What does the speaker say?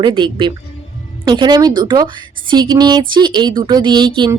দেখবে। এখানে আমি দুটো শিক নিয়েছি, এই দুটো দিয়েই কিন্তু।